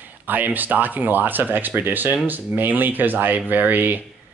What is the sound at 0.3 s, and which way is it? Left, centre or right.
Speech, right.